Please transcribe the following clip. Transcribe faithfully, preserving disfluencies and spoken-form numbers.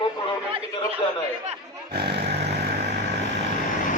पूर्व गेट की तरफ जाना है।